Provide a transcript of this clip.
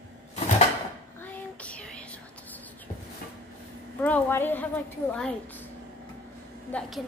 I am curious what this is. Bro, why do you have like two lights that can